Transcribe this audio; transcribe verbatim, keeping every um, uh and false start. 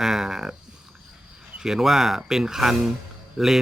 อ่า เขียนว่าเป็นคันเล